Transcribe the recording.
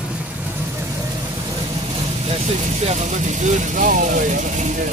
That 67 looking good as always.